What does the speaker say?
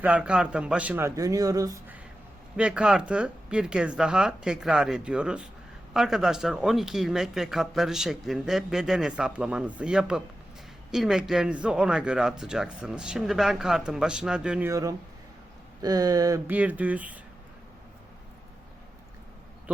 Tekrar kartın başına dönüyoruz ve kartı bir kez daha tekrar ediyoruz. Arkadaşlar 12 ilmek ve katları şeklinde beden hesaplamanızı yapıp ilmeklerinizi ona göre atacaksınız. Şimdi ben kartın başına dönüyorum. Bir düz.